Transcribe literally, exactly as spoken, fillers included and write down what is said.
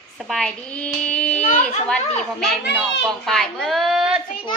สบายดี สวัสดีพ่อแม่พี่น้องปองปายเบิดสุขุ.